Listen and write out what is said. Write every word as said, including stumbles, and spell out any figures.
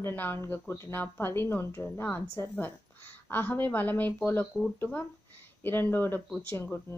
நான்கு கூட்டினா பதினொன்றுன்னு ஆன்சர் வரும். ஆகவே வழமை போல கூட்டுவோம். இரண்டோட பூஜ்ஜியம் கூட்டினா.